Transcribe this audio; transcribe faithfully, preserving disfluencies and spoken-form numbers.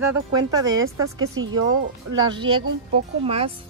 Dado cuenta de estas que si yo las riego un poco más.